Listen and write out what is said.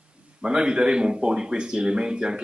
Ma noi vi daremo un po' di questi elementi anche.